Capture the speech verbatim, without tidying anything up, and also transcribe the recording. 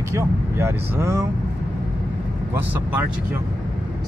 Aqui, ó, Yarisão. Gosto dessa parte aqui, ó.